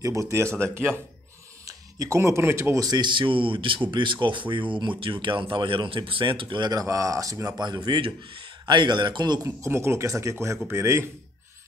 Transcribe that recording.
Eu botei essa daqui, ó. E como eu prometi pra vocês, se eu descobrisse qual foi o motivo que ela não tava gerando 100%, que eu ia gravar a segunda parte do vídeo. Aí, galera, como eu coloquei essa aqui que eu recuperei.